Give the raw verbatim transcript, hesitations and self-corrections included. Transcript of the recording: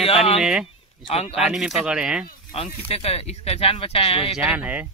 पानी में इसको पानी में पकड़े हैं। अंकित का इसका जान बचाए हैं, जान है।